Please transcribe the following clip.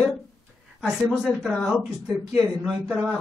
Hacemos el trabajo que usted quiere, no hay trabajo.